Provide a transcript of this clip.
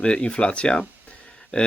inflacja.